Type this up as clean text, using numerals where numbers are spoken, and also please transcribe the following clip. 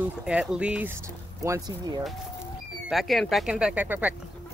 At least once a year. Back in, back in, back, back, back, back.